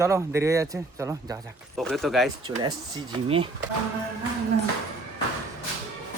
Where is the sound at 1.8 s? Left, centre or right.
Centre.